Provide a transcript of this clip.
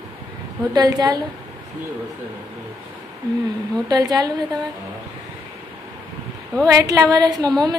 Hotel ચાલુ? Hotel ચાલુ છે તમારે? હવે એટલા વર્ષમાં મમ્મી.